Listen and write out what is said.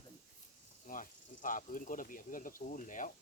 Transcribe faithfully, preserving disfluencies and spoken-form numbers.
ง่อยมันฝ่าพื้นกฎระเบียบเพื่อนกับซูนแล้ว